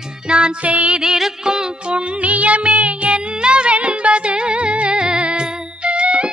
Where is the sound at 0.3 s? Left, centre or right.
Right.